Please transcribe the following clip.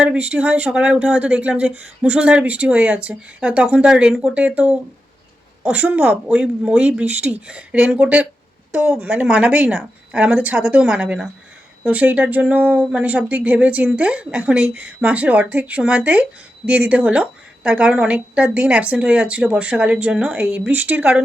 বৃষ্টি হয়, সকালবেলা উঠে হয়তো দেখলাম যে মুষলধারে বৃষ্টি হয়ে যাচ্ছে। এবার তখন তো আর রেনকোটে তো অসম্ভব, ওই ওই বৃষ্টি রেনকোটে তো মানে মানাবেই না, আর আমাদের ছাতাতেও মানাবে না। তো সেইটার জন্য মানে সব দিক ভেবে চিন্তে এখন এই মাসের অর্ধেক সময়তেই দিয়ে দিতে হলো। তার কারণ অনেকটা দিন অ্যাবসেন্ট হয়ে যাচ্ছিলো বর্ষাকালের জন্য, এই বৃষ্টির কারণে।